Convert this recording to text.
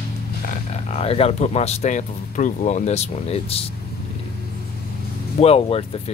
I got to put my stamp of approval on this one. It's well worth the